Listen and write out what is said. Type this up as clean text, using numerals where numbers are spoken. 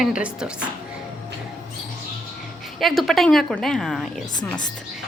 Dress ತೋರಿಸು. ಯಾಕೆ ದುಪ್ಪಟ್ಟ ಹಿಂಗೆ ಹಾಕೊಂಡೆ? ಹಾಂ, ಎಸ್, ಮಸ್ತ್.